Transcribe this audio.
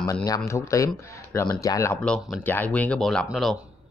Mình ngâm thuốc tím rồi mình chạy lọc luôn, mình chạy nguyên cái bộ lọc nó luôn.